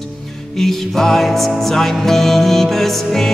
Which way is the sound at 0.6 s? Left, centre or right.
Centre.